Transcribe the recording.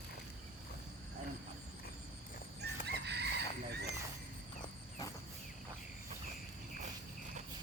I don't have to. Like what?